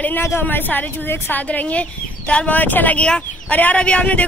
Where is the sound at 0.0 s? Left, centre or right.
Left.